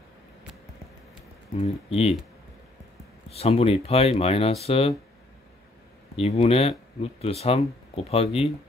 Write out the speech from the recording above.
2 3분의 2파이 마이너스 2분의 루트 3 곱하기.